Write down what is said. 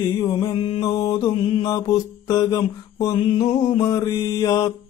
ചെയ്യുമെന്നോതുന്ന പുസ്തകം ഒന്നുമറിയാത്ത.